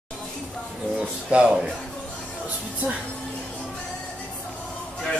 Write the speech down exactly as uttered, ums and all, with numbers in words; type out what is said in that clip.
E, Stao je. Osmica.